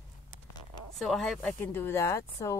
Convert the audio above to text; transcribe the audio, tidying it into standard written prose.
So I hope I can do that. So.